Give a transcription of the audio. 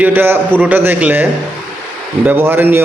ভিডিওটা পুরোটা দেখলে ব্যবহারের নিয়ম।